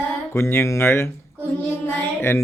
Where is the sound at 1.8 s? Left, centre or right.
Left.